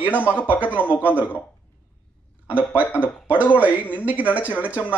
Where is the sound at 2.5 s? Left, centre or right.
Right.